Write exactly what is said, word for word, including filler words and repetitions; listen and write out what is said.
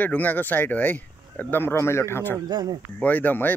ढुङ्गाको साइड हो है, एकदम रमाइलो ठाउँ छ। बैदम है।